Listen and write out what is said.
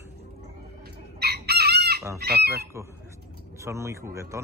Cuando está fresco son muy juguetones.